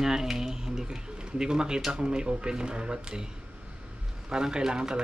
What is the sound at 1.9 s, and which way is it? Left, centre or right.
Speech, right.